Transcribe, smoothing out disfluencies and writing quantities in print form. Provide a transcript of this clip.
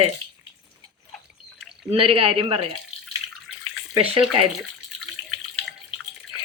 ഇന്നൊരു കാര്യം പറയാം, സ്പെഷ്യൽ കാര്യം.